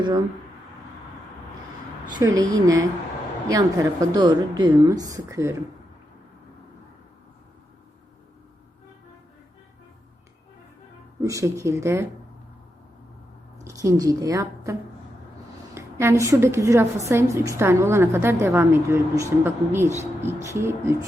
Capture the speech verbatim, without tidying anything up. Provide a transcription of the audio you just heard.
Şöyle yine yan tarafa doğru düğümü sıkıyorum. Bu şekilde ikinciyi de yaptım. Yani şuradaki zürafa sayımız üç tane olana kadar devam ediyoruz bu işlem. Bakın bir, iki, üç.